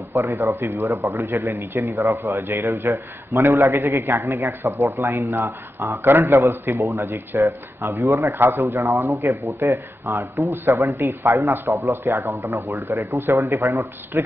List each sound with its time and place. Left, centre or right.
0.1 s a man's voice: right
1.7 s a man's voice: right
2.0 s a man's voice: right
6.0 s a man's voice: right
6.8 s a man's voice: right
7.1 s a man's voice: right
8.0 s a man's voice: right
8.3 s a man's voice: right
10.5 s speech: right
10.8 s a man's voice: right